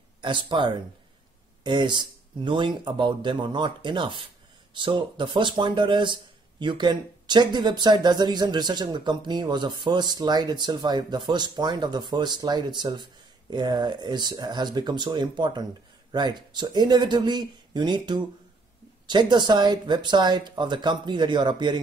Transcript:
aspirant is knowing about them or not enough. So the first pointer is you can check the website. That's the reason researching the company was the first slide itself. The first point of the first slide itself has become so important, right? So inevitably, you need to check the website of the company that you are appearing.